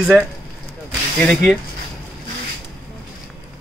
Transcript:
है, ये देखिए।